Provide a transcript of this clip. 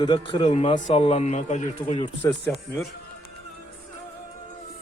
De kırılma, sallanma, gacırtı gıcırtı ses yapmıyor.